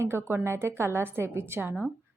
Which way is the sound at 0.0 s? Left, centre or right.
Right.